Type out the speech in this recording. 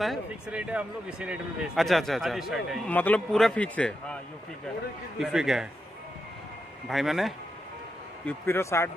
Fix rate है, हम लोग इसी रेट में बेचते हैं। अच्छा, मतलब पूरा फिक्स है। हाँ, यूपी का। यूपी का है भाई, मैंने यूपी ର ସାର୍ଟ।